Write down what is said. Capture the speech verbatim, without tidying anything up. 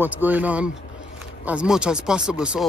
What's going on as much as possible. So.